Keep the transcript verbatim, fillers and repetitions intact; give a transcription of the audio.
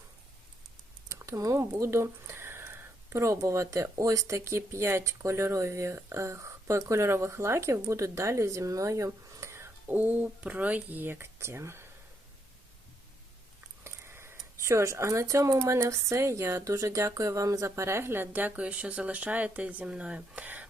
Тому буду пробувати. Ось такі п'ять кольорові, кольорових лаків будуть далі зі мною у проєкті. Що ж, а на цьому у мене все. Я дуже дякую вам за перегляд, дякую, що залишаєтесь зі мною.